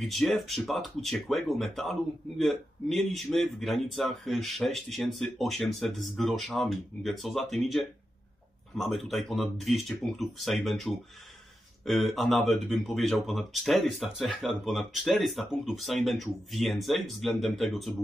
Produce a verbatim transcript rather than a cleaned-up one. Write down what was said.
Gdzie w przypadku ciekłego metalu, mówię, mieliśmy w granicach sześć tysięcy osiemset z groszami. Mówię, co za tym idzie? Mamy tutaj ponad dwieście punktów w Cinebenchu, a nawet bym powiedział ponad czterysta, co ja gadam, ponad czterysta punktów w Cinebenchu więcej względem tego, co było.